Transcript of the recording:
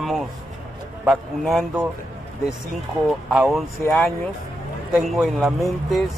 Estamos vacunando de 5 a 11 años. Tengo en la mente.